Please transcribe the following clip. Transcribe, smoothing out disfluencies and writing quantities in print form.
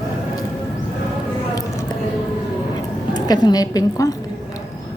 Kasi ngipin ko.